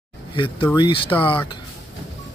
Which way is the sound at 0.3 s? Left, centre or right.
Left.